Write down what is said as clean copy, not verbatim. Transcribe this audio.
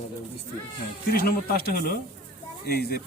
হ্যাঁ, 30 নম্বর তাসটা হলো এই যে।